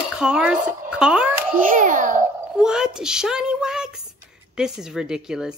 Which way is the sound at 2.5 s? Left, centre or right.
Centre.